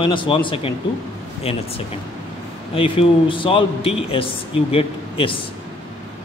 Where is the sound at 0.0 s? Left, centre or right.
Left.